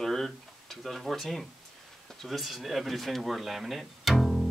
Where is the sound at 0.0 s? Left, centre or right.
Centre.